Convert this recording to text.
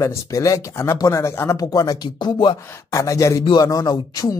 Nisipeleke. Anapokuwa na kikubwa anajaribiwa, anaona uchungu.